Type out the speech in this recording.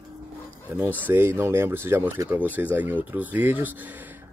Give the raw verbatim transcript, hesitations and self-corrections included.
Eu não sei, não lembro se já mostrei pra vocês aí em outros vídeos.